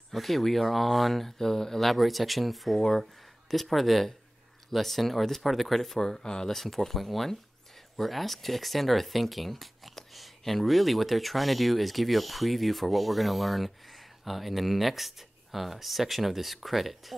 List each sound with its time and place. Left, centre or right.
0.1 s speech: centre
1.4 s speech: centre
1.9 s speech: centre
6.2 s speech: left
6.5 s speech: centre